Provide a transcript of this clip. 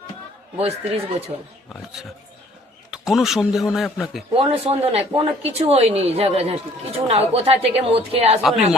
বয়স 30 বছর। আচ্ছা, তো কোনো সন্দেহ নাই আপনাকে? কোনো সন্দেহ নাই, কোনো কিছু হয়নি, ঝগড়াঝাটি কিছু না। কোথা থেকে মদ খেয়ে আসলো। আপনি। না।